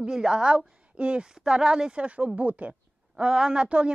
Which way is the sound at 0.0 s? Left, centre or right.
Centre.